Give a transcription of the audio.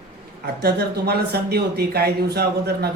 आत्ता तर तुम्हाला संधी होती, काही दिवसा अगोदर.